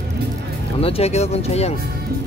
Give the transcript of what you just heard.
Anoche quedó con Chayanne.